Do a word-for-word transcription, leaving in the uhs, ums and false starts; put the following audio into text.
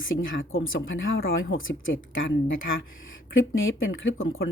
สิงหาคม สองพันห้าร้อยหกสิบเจ็ด กันนะคะ คลิปนี้เป็นคลิปของคน